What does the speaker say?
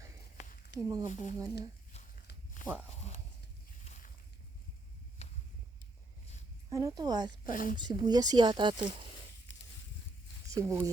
May mga bunga na. Wow. Ano to ah? Parang sibuyas yata to. Sibuyas.